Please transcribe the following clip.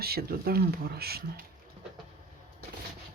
Ще додам борошно.